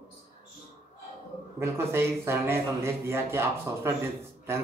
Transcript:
बिल्कुल सही सर ने संदेश दिया कि आप सोशल डिस्टेंस।